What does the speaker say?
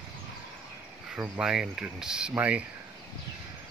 From my entrance, my